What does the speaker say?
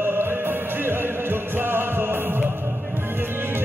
Tri ân Trường Sa.